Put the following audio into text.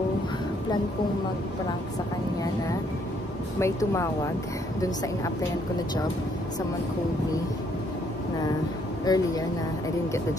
Plan kong mag-prank sa kanya na may tumawag dun sa ina-applyan ko na job. Someone called me na earlier na I didn't get the